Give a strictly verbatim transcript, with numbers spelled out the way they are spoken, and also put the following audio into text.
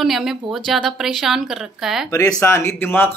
ने हमें बहुत ज्यादा परेशान कर रखा है। परेशानी दिमाग।